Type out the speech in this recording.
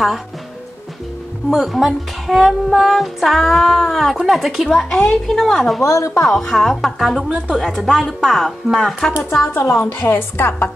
หมึกมันเข้มมากจ้า คุณอาจจะคิดว่า เอ๊ะพี่น้ำหวานมาเวอร์หรือเปล่าคะ ปากกาลูกเลื่อนตัวอาจจะได้หรือเปล่า มาข้าพเจ้าจะลอง test กับปาก